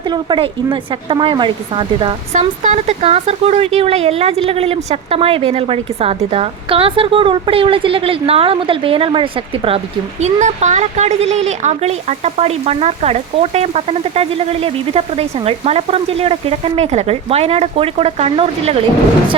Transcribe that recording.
ഉൾപ്പെടെ ഇന്ന് ശക്തമായ മഴയ്ക്ക് സാധ്യത. സംസ്ഥാനത്ത് കാസർഗോഡ് ഒഴികെയുള്ള എല്ലാ ജില്ലകളിലും ശക്തമായ വേനൽ മഴയ്ക്ക് സാധ്യത. കാസർഗോഡ് ഉൾപ്പെടെയുള്ള ജില്ലകളിൽ നാളെ മുതൽ വേനൽ മഴ ശക്തി പ്രാപിക്കും. ഇന്ന് പാലക്കാട് ജില്ലയിലെ അഗളി, അട്ടപ്പാടി, മണ്ണാർക്കാട്, കോട്ടയം, പത്തനംതിട്ട ജില്ലകളിലെ വിവിധ പ്രദേശങ്ങൾ, മലപ്പുറം ജില്ലയുടെ കിഴക്കൻ മേഖലകൾ, വയനാട്, കോഴിക്കോട്, കണ്ണൂർ ജില്ലകളിൽ.